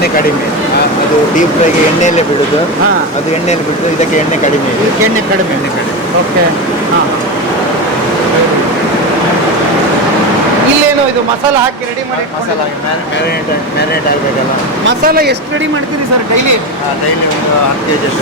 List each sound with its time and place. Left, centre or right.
15.0 s speech: right